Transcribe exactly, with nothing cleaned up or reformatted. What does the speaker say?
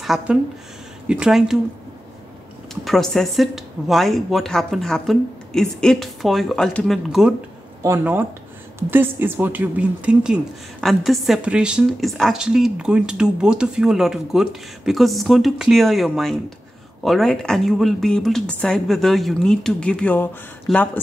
Happened. You're trying to process it. Why what happened happened. Is it for your ultimate good or not? This is what you've been thinking. And this separation is actually going to do both of you a lot of good, because it's going to clear your mind. All right. And you will be able to decide whether you need to give your love a